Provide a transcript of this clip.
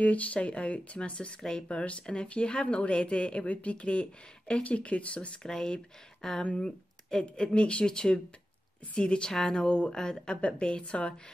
Huge shout out to my subscribers, and if you haven't already, it would be great if you could subscribe. It makes YouTube see the channel a bit better.